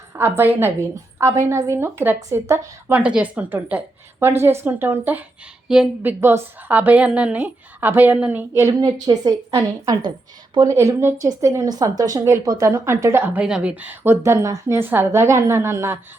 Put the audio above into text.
అభయ్ నవీన్ రక్షిత వంట చేసుకుంటుంటారు. వంట చేసుకుంటూ ఉంటే ఏం బిగ్ బాస్ అభయ్ అన్నని ఎలిమినేట్ చేసే అని అంటది. పోనీ ఎలిమినేట్ చేస్తే నేను సంతోషంగా వెళ్ళిపోతాను అంటాడు అభయ్ నవీన్. వద్దన్నా, నేను సరదాగా అన్నానన్నా.